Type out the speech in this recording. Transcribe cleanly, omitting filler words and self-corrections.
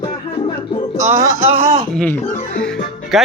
Aha, aha.